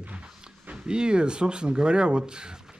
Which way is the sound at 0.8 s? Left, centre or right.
Right.